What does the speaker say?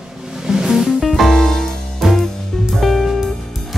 (no speech)